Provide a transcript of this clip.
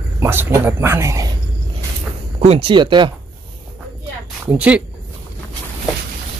Masuknya lewat mana ini? Kunci ya, Teh? Kunci.